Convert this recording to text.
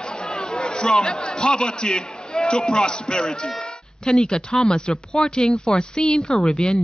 From poverty to prosperity. Tanika Thomas reporting for Scene Caribbean.